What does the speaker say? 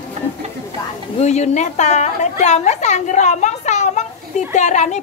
Guyune ta, lek Dames angger omong saomong didarani.